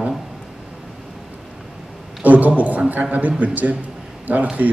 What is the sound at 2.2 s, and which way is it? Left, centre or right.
A man's voice, right.